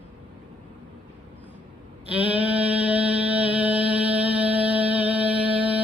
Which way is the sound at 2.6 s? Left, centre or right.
Right.